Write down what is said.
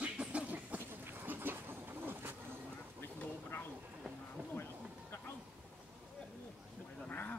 លេចនោមរោមកៅ។